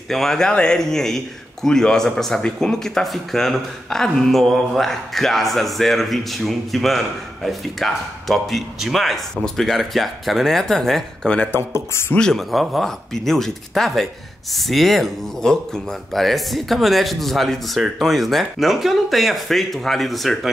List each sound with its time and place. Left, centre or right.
0.1 s a man's voice: centre
11.5 s speech: left
12.2 s a man's voice: centre